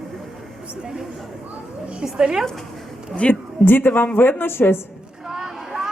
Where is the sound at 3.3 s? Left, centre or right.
Left.